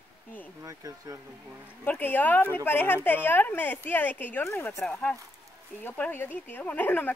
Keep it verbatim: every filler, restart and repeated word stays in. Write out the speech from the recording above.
Sí. No es que es cierto, pues. Porque yo, mi Porque, por pareja ejemplo, anterior me decía de que yo no iba a trabajar. Y yo por eso yo dije que yo con él no me